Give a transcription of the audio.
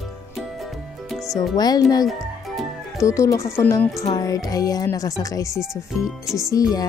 So, while nagtutulok ako ng cart, ayan, nakasakay si Sia.